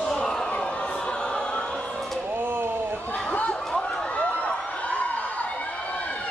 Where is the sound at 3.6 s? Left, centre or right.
Centre.